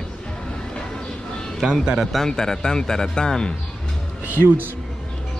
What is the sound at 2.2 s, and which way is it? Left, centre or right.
Speech, centre.